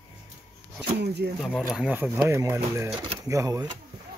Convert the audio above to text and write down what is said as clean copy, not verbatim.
مو زين. طبعا راح ناخذ هاي مال قهوة.